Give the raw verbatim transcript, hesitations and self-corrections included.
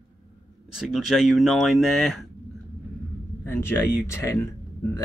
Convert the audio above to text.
Signal J U nine there and J U ten there.